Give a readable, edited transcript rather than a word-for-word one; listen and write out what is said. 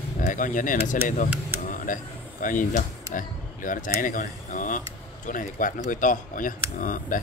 Đấy, các bác nhấn này nó sẽ lên thôi. Đó, đây, các bác nhìn chưa? Đây, lửa nó cháy này các bác này. Đó, chỗ này thì quạt nó hơi to các bác nhá. Đó, đây.